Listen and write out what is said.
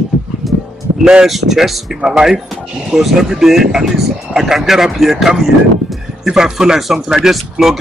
Less stress in my life because every day at least I can get up here, come here. If I feel like something, I just plug.